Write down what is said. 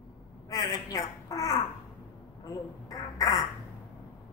Mereknya A. Kalau kakak.